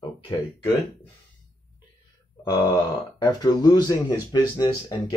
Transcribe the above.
Okay, good. After losing his business and